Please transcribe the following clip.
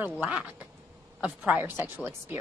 Lack of prior sexual experience.